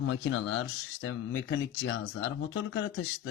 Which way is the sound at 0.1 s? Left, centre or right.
Left.